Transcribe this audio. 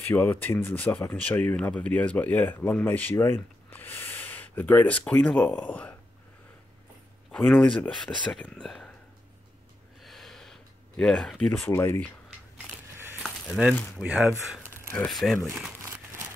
Few other tins and stuff I can show you in other videos, but yeah, long may she reign. The greatest queen of all, Queen Elizabeth II. Yeah, beautiful lady. And then we have her family.